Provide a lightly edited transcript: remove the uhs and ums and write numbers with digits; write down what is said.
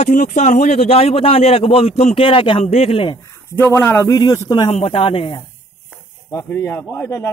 कछु नुकसान हो जाए तो जा भी बता दे रहे कि वो भी तुम कह रहे कि हम देख लें, जो बना रहा वीडियो से तुम्हें हम बता दें यार। बकरी है कोई।